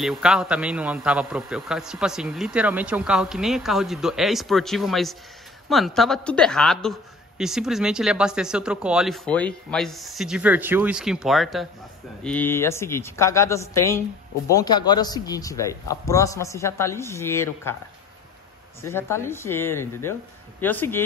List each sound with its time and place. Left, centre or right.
0.0 s a woman's voice: centre
18.8 s a man's voice: centre